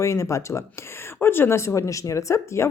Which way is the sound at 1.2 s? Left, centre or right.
Left.